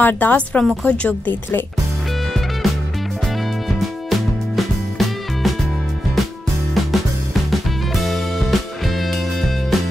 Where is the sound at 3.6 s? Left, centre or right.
Centre.